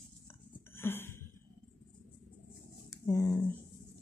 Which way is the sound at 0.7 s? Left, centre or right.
Centre.